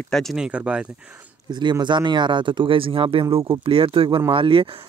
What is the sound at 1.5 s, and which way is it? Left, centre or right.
Speech, right.